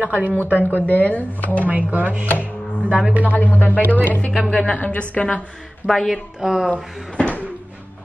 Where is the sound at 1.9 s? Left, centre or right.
Right.